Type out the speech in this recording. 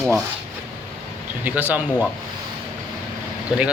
หมวก ตัวนี้ก็ซ่อมหมวก ตัวนี้ก็